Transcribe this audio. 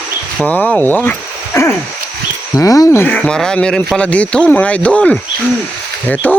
Wow, wow. Marami rin pala dito, mga idol. Ito.